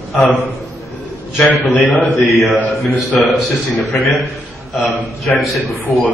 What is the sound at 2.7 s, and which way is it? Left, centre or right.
A man's voice, centre.